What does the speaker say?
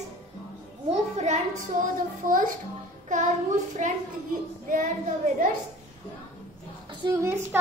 Move front. So the first car who's front, they are the winners. So we start.